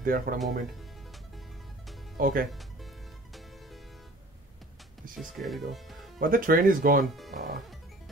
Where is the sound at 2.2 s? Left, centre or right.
Right.